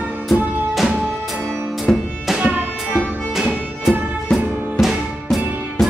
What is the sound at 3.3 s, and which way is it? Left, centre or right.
Music, centre.